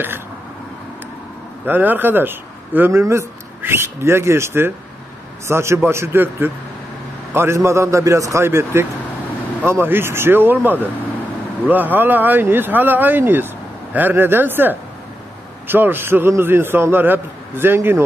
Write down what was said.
Yani arkadaş, ömrümüz diye geçti. Saçı başı döktük. Karizmadan da biraz kaybettik. Ama hiçbir şey olmadı. Ula hala aynıyız, hala aynıyız. Her nedense çalıştığımız insanlar hep zengin.